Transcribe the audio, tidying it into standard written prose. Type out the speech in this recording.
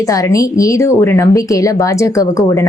தாரணி ஏதோ ஒரு நம்பிக்கையில பாஜகவுக்கு உடனே.